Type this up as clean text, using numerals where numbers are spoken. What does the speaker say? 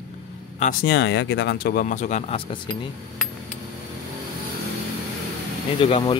Asnya ya, kita akan coba masukkan as ke sini. Ini juga